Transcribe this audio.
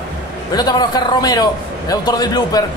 Pelota para Oscar Romero, el autor del blooper.